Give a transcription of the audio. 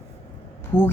보기.